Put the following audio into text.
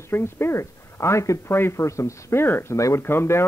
Spirits. I could pray for some spirits and they would come down.